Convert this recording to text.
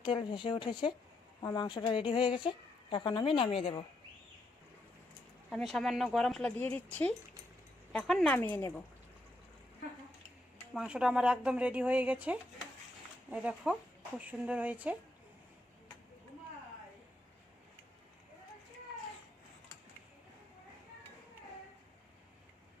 তেল ভেসে উঠেছে, আমার মাংসটা রেডি হয়ে গেছে। এখন আমি নামিয়ে দেব। আমি সামান্য গরম মশলা দিয়ে দিচ্ছি, এখন নামিয়ে নেব। মাংসটা আমার একদম রেডি হয়ে গেছে। এই দেখো, খুব সুন্দর হয়েছে।